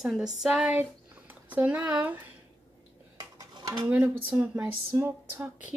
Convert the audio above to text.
On the side. So now I'm going to put some of my smoked turkey.